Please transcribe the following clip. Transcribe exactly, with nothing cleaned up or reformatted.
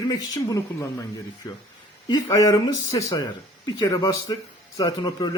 Girmek için bunu kullanman gerekiyor. İlk ayarımız ses ayarı. Bir kere bastık. Zaten hoparlör.